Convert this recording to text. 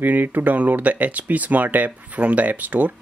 You need to download the HP Smart app from the App Store.